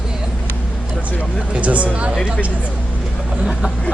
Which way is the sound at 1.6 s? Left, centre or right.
Right.